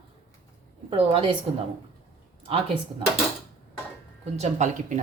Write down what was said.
ఇప్పుడు అది వేసుకుందాము, ఆకేసుకుందాము కొంచెం పలికిప్పిన.